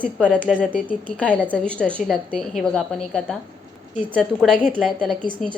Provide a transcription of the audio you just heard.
परतल्या जाते तितकी खायला चविष्ट अशी लागते. हे बघा, आपण एक आता चीजचा तुकडा घेतला आहे, त्याला किसणीच्या.